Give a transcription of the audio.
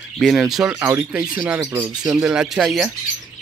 Viene el sol. Ahorita hice una reproducción de la chaya.